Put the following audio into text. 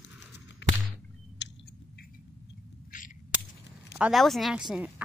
Oh, that was an accident.